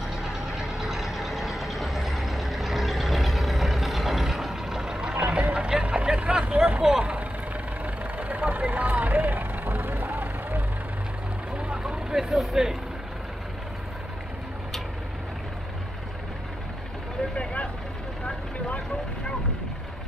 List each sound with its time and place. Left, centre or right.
0.2 s vehicle: centre
5.1 s vehicle: right
7.8 s vehicle: right
11.5 s vehicle: centre
17.4 s vehicle: left